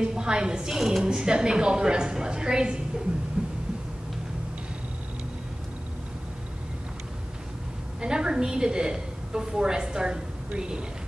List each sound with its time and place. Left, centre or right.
0.0 s a woman's voice: centre
3.4 s heart sounds: centre
8.0 s a woman's voice: centre